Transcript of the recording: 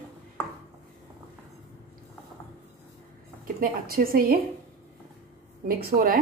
कितने अच्छे से ये मिक्स हो रहा है।